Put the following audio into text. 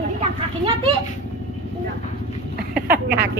Ini yang kakinya, Ti. Kaki.